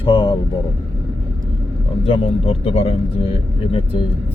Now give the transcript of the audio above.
বিশাল বড়। যেমন ধরতে পারেন যে NH।